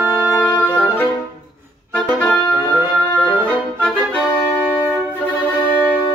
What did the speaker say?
(no speech)